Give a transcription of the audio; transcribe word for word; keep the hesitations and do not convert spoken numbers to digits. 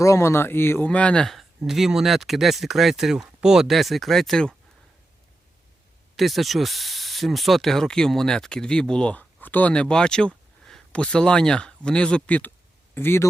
Романа і у мене дві монетки десять крейцерів, по десять крейцерів тисяча сімсотих років монетки, дві було. Хто не бачив, посилання внизу під відео.